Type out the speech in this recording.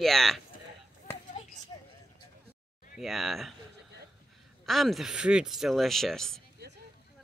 Yeah. Yeah. The food's delicious.